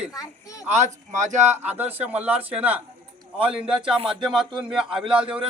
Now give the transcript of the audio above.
आज माझ्या आदर्श मल्हार सेना ऑल इंडियाच्या माध्यमातून मी अभिलाल देवरे.